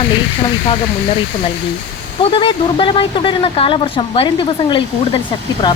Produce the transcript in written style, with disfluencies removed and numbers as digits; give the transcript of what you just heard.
നിരീക്ഷണ വിഭാഗം മുന്നറിയിപ്പ് നൽകി. പൊതുവെ ദുർബലമായി തുടരുന്ന കാലവർഷം വരും ദിവസങ്ങളിൽ കൂടുതൽ ശക്തി പ്രാപിക്കും.